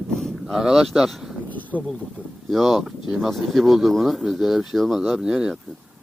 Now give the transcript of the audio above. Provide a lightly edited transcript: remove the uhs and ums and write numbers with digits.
Arkadaşlar. Usta bulduk. Yok. Cimas 2 buldu bunu. Bizde öyle bir şey olmaz abi. Nereye yapıyorsun?